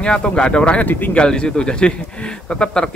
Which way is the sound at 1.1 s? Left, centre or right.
Centre.